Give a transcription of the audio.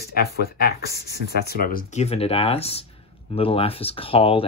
F with x, since that's what I was given it as. Little f is called